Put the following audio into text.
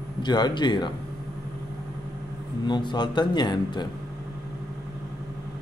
Gira, gira. Non salta niente.